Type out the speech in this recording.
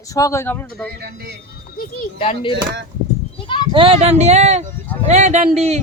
শখ হয়ে কাপড়টা দাও। ডান্ডি। এ ডান্ডি, এ এ ডান্ডি।